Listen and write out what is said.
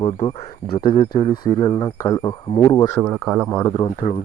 ಜೊತೆ ಜೊತೆಯಲ್ಲಿ ಸೀರಿಯಲ್ನ 3 ವರ್ಷಗಳ ಕಾಲ ಮಾಡಿದ್ರು ಅಂತ ಹೇಳ್ಬೋದು.